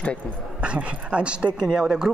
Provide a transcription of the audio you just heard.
Einstecken, ja, oder.